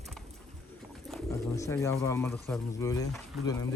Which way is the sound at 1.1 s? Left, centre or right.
Centre.